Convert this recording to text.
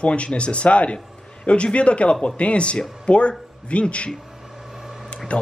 Fonte necessária, eu divido aquela potência por 20. Então,